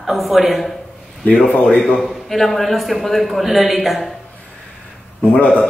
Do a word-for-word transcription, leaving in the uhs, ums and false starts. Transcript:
Euforia. Libro favorito. El amor en los tiempos del cólera. Lolita. Número de tatuajes.